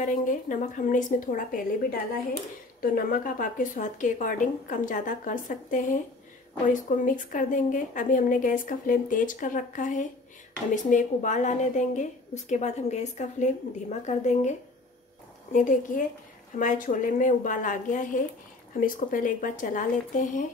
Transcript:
करेंगे। नमक हमने इसमें थोड़ा पहले भी डाला है, तो नमक आप आपके स्वाद के अकॉर्डिंग कम ज़्यादा कर सकते हैं। और इसको मिक्स कर देंगे। अभी हमने गैस का फ्लेम तेज कर रखा है। हम इसमें एक उबाल आने देंगे, उसके बाद हम गैस का फ्लेम धीमा कर देंगे। ये देखिए हमारे छोले में उबाल आ गया है। हम इसको पहले एक बार चला लेते हैं।